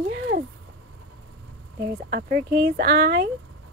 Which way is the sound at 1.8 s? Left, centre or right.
Right.